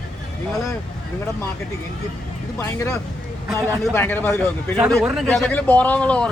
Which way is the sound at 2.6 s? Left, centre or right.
Centre.